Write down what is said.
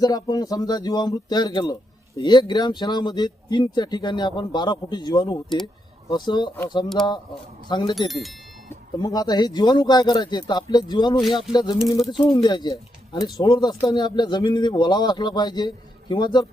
जर आपण समजा जीवामृत तयार केलं तर 1 ग्रॅम शेणामध्ये 3च्या ठिकाणी आपण 12 कोटी जीवाणू होते असं समजा सांगण्यात येते. तर मग आता हे जीवाणू काय करायचे? तर आपले जीवाणू हे आपल्या जमिनीमध्ये सोडून द्यायचे आहे आणि सोडत असताना आपल्या जमिनीमध्ये ओलावा असला पाहिजे किंवा जर.